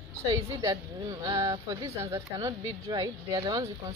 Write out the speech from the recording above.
So is it that for these ones that cannot be dried, they are the ones we